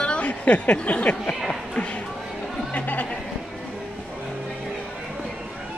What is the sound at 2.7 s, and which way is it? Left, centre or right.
Chatter, left.